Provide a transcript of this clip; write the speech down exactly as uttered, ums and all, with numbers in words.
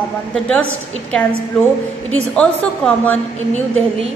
The dust it can blow. It is also common in New Delhi.